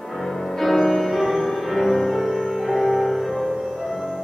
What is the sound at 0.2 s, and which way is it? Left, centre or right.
Music, centre.